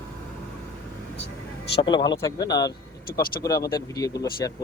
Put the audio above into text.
সকলে ভালো থাকবেন আর একটু কষ্ট করে আমাদের ভিডিওগুলো শেয়ার।